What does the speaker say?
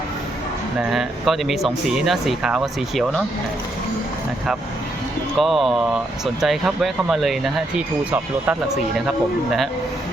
นะฮะก็จะมี 2 สีนะสีขาวกับสีเขียวเนาะ นะครับ ก็ สนใจครับแวะเข้ามาเลยนะฮะที่ True Shop Lotus หลักสี่นะครับผมนะฮะ